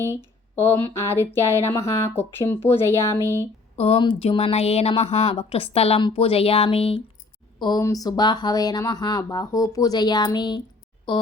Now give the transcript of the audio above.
ఓం ఆదిత్యాయ నమః కుక్షిం పూజయామి. ఓం ద్యుమనయే నమః వక్షస్థలం పూజయామి. ఓం సుబాహవే నమః బాహూ పూజయామి.